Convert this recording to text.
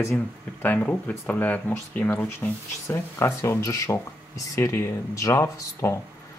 Магазин VIPTime.ru представляет мужские наручные часы Casio G-Shock из серии JAV 100.